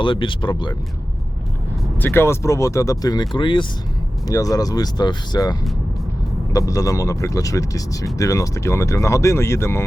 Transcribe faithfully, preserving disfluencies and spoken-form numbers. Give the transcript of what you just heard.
Але більш проблемні. Цікаво спробувати адаптивний круїз. Я зараз виставився, додамо, наприклад, швидкість дев'яносто кілометрів на годину. Їдемо.